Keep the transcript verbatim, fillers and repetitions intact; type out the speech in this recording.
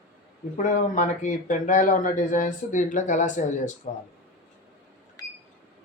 ఇప్పుడు మనకి పెన్ డ్రైవ్లో ఉన్న డిజైన్స్ దీంట్లోకి ఎలా సేవ్ చేసుకోవాలి?